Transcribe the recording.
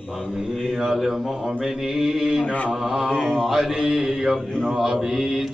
أمير المؤمنين علي بن أبي.